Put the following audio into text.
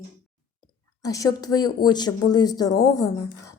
А щоб твої очі були здоровими,